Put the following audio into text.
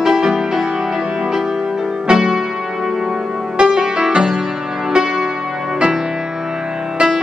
(no speech)